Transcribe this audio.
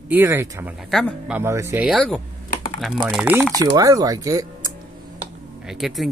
Y registramos la cama. Vamos a ver si hay algo. Las monedinchi o algo. Hay que.